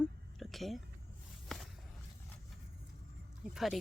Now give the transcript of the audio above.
이렇게 이파리.